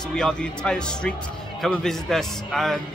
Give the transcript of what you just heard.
So we are the entire street. Come and visit us and